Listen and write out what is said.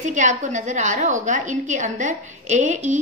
जैसे कि आपको नजर आ रहा होगा, इनके अंदर A, E।